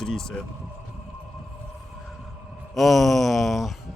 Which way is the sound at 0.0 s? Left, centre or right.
Centre.